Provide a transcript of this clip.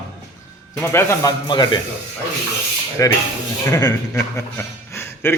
சும்மா பேச, சும்மா காட்டு. சரி சரி.